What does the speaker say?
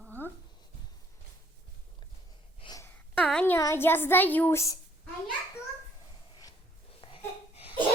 Аня, я сдаюсь. А я тут.